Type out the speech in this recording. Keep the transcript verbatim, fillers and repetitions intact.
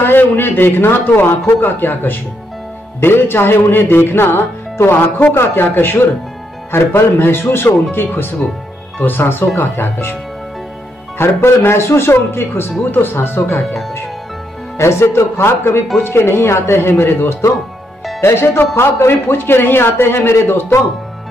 चाहे उन्हें देखना तो आंखों का क्या कसूर, दिल चाहे उन्हें देखना तो आंखों का क्या कसूर, हर पल महसूस हो उनकी खुशबू तो सांसों का क्या कसूर, हर पल महसूस हो उनकी खुशबू तो सांसों का क्या कसूर। ऐसे तो ख्वाब कभी पूछ के नहीं आते हैं मेरे दोस्तों, ऐसे तो ख्वाब कभी पूछ के नहीं आते हैं मेरे दोस्तों।